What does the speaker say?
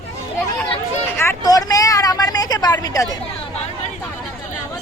আর তোর মেয়ে আর আমার মেয়েকে বারবিটা দে।